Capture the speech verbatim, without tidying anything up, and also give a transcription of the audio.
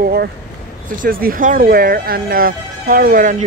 Such as the hardware and uh, hardware and.